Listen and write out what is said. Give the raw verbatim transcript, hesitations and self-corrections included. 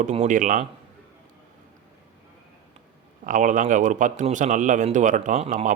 போட்டு மூடிடலாம். அவ்வளோதாங்க. ஒரு பத்து நிமிஷம் நல்லா வெந்து வரட்டும். நம்ம.